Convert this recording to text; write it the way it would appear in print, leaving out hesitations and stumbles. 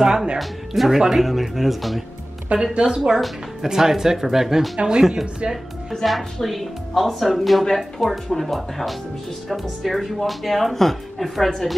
On there. Isn't that funny? Right on there. That is funny. But it does work. That's high tech for back then. And we've used it. It was actually also no back porch when I bought the house. There was just a couple stairs you walk down. Huh. And Fred said,